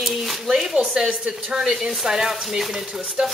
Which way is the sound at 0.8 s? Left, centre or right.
Centre.